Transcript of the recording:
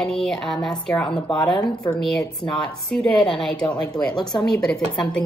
Any mascara on the bottom, for me, it's not suited and I don't like the way it looks on me, but if it's something